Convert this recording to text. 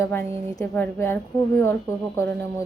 বানিয়ে নিতে পারবে। আর খুবই অল্প উপকরণের মধ্যে।